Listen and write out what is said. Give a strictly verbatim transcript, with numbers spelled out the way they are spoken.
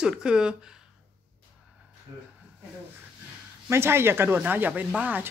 สุดคือ ไม่ใช่อย่ากระโดดนะ อย่าเป็นบ้า